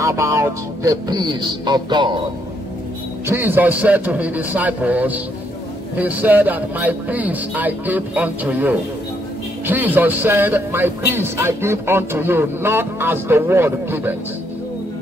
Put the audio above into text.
About the peace of God. Jesus said to his disciples, he said that my peace I give unto you. Jesus said, my peace I give unto you, not as the world giveth.